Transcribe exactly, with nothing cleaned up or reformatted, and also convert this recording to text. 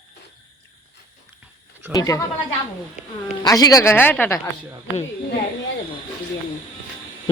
এটা। আসি কাকা, হ্যাঁ, টাটা। হুম।